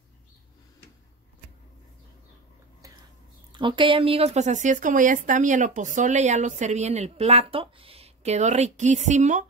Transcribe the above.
Ok, amigos, pues así es como ya está mi elopozole, ya lo serví en el plato, quedó riquísimo.